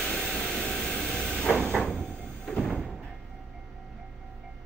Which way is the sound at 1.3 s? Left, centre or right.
Left.